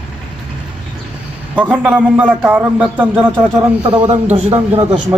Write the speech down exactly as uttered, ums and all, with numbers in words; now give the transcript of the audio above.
অখণ্ডল মঙ্গল কারং ব্যক্তং জন চরাচরং তদবদং ধর্ষিতং জন তস্মৈ।